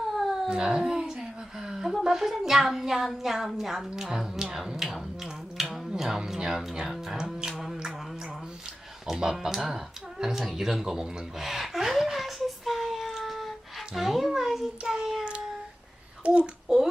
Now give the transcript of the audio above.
아이, 잘 먹어. 한번 맛보자. 냠냠냠냠냠. 냠냠. 냠냠냠. 엄마 아빠가 항상 이런 거 먹는 거야. 아유, 맛있어요. 아유, 맛있어요. 오, 오.